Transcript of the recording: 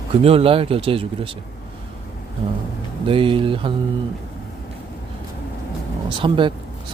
금요일 날 결제해 주기로 했어요. 내일 한 300,